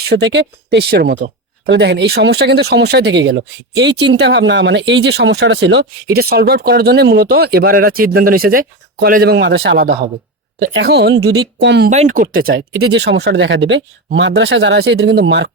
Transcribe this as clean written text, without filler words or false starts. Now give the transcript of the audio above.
থেকে 2300-র মতো। তাহলে দেখেন এই সমস্যা কিন্তু সমস্যায় থেকে গেল। এই চিন্তা ভাবনা মানে এই যে সমস্যাটা ছিল এটা সলভ আউট করার জন্য মূলত এবার এরা সিদ্ধান্ত নিয়েছে যে কলেজ এবং মাদ্রাসা আলাদা হবে। তো এখন যদি কম্বাইন্ড করতে চায়, এতে যে সমস্যাটা দেখা দেবে, মাদ্রাসা যারা আছে এদের কিন্তু মার্ক